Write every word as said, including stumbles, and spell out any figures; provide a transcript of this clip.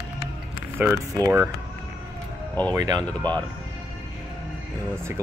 Third floor, all the way down to the bottom. And let's take a